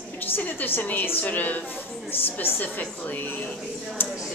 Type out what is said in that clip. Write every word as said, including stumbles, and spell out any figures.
Would you say that there's any sort of specifically